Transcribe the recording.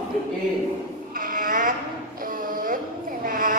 In.